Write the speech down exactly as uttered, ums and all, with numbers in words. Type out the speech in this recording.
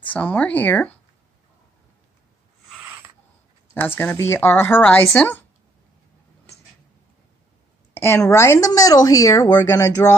Somewhere here. That's gonna be our horizon. And right in the middle here, we're gonna draw